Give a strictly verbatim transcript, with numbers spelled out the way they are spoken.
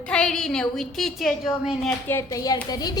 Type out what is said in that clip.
ઉઠાડીને ઉઠી છે. જો મેં એને અત્યારે તૈયાર કરી.